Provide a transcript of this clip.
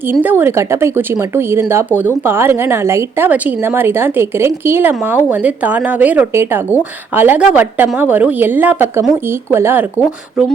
இந்த ஒரு கட்டப்பை குச்சி மட்டும் இருந்தால் போதும். பாருங்கள், நான் லைட்டாக வச்சு இந்த மாதிரி தான் தேய்க்கிறேன். கீழே மாவு வந்து தானாகவே ரொட்டேட் ஆகும், அழகாக வட்டமாக வரும், எல்லா பக்கமும் ஈக்குவலாக இருக்கும். ரொம்ப